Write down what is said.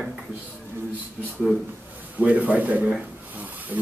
It was just the way to fight that guy.